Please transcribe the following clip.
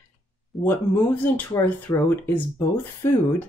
What moves into our throat is both food.